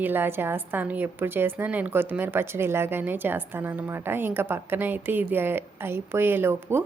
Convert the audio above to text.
ఇలా చేస్తాను. ఎప్పుడు చేసినా నేను కొత్తిమీర పచ్చడి ఇలాగనే చేస్తాను అనమాట. ఇంకా పక్కన అయితే ఇది అయిపోయేలోపు.